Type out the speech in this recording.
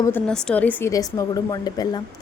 Story serious మొగుడు మొండి పెళ్ళాం.